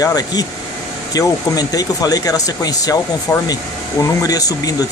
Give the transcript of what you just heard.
Aqui, que eu comentei, que eu falei que era sequencial conforme o número ia subindo.